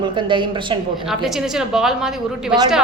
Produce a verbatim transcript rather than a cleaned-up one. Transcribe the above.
உங்களுக்கு இந்த இம்ப்ரெஷன் போட்டு அப்படியே சின்ன சின்ன பால் மாதிரி உருட்டி வச்சுட்டு.